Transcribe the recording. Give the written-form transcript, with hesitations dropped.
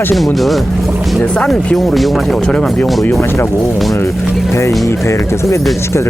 하시는 분들 이제 싼 비용으로 이용하시라고, 저렴한 비용으로 이용하시라고 오늘 이 배를 이렇게 소개시켜.